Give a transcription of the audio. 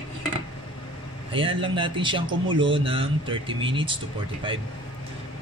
Hayaan lang natin siyang kumulo ng 30 minutes to 45.